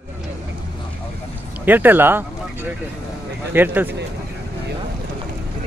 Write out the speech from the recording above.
ಏರ್ಟೆಲ್ಲಾ? Airtel.